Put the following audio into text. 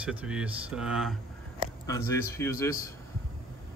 It with these fuses.